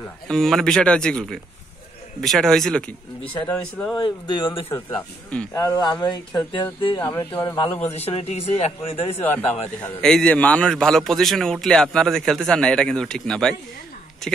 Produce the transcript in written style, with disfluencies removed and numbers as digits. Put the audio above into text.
মানে বিষয়টা হচ্ছে কি? বিষয়টা হয়েছিল কি? বিষয়টা হয়েছিল ওই দুই বন্ধু খেলতাম, আর আমি খেলতে খেলতে আমি একটু মানে ভালো পজিশনে উঠে গেছি, এক পয়েন্ট ধরেছি আর দাবাতে খেললাম। এই যে মানুষ ভালো পজিশনে উঠলে আপনারা যে খেলতে চান না, এটা কিন্তু ঠিক না ভাই। ঠিক।